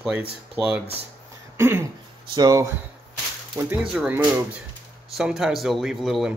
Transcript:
Plates, plugs. So when things are removed, sometimes they'll leave little